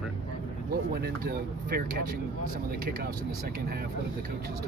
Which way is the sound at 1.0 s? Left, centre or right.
Right.